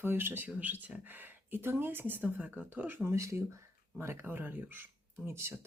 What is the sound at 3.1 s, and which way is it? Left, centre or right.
Speech, right.